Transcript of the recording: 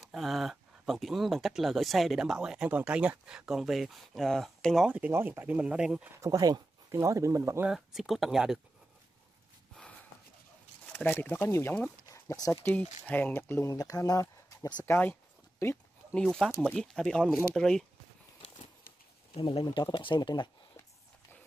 Vận chuyển bằng cách là gửi xe để đảm bảo an toàn cây nha. Còn về cây ngó thì cây ngó hiện tại bên mình nó đang không có hàng. Cây ngó thì bên mình vẫn ship code tận nhà được. Ở đây thì nó có nhiều giống lắm: Nhật Sachi, Hàn, Nhật Lùn, Nhật Hana, Nhật Sky, Tuyết, New Pháp, Mỹ, Avion, Mỹ Monterey. Đây mình lên mình cho các bạn xem ở trên này.